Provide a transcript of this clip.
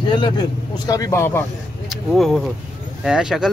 ये ले, फिर उसका भी बाप आ गया। ओ हो, है शक्ल।